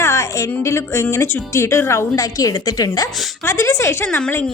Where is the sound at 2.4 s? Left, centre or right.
Left.